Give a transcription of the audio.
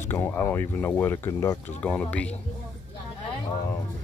I don't even know where the conductor's gonna be.